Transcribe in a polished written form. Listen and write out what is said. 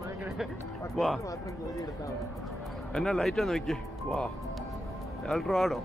വാ, എന്നാ ലൈറ്റാ നോക്കി. വാ, എൽഡോറാഡോ.